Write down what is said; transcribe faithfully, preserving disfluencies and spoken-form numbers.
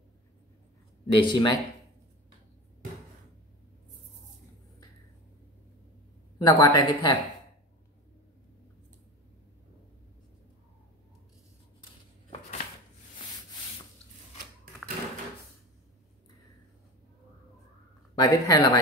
Decimet. Chúng ta qua trang tiếp theo. Bài tiếp theo là bài.